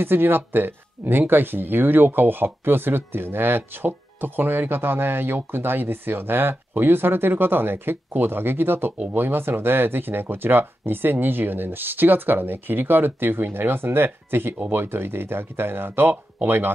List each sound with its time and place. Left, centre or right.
0.0 s speech: right